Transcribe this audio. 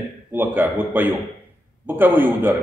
кулака, вот боем. Боковые удары.